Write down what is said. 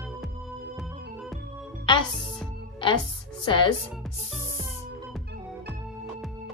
S. S says S.